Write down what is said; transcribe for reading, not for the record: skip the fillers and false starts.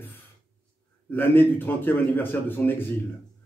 L'année du 30e anniversaire de son exil.